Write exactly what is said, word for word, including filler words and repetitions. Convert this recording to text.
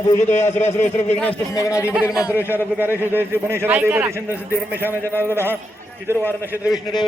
पूजितो या सर्व सर्व विघ्नस्तस्मै गणाधिपतिर्मा सर्वेश्वर प्रकारेषु श्री भुवनेश्वरा देवती सिंध सिद्धि ब्रह्मेशान जनार्दनः. चतुर्वार नक्षत्र विष्णुदेव.